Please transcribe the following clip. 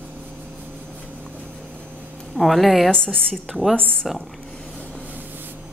Olha essa situação.